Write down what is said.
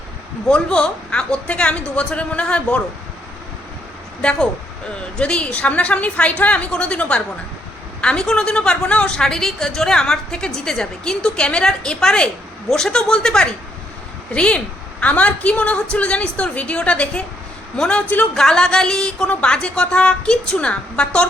বলবো, ওর থেকে আমি 2 বছরের মনে হয় বড়। দেখো, যদি সামনাসামনি ফাইট হয় আমি কোনোদিনও পারবো না, আমি কোনোদিনও পারবো না। ও শারীরিক জোরে আমার থেকে জিতে যাবে, কিন্তু ক্যামেরার এপারে বসে তো বলতে পারি। রিম, আমার কি মনে হচ্ছিল জানিস তোর ভিডিওটা দেখে? মনে হচ্ছিল গালাগালি, কোনো বাজে কথা কিচ্ছু না, বা তর্ক।